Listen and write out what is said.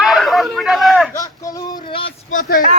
হসপিটালে। রাখলুর রাজপথে।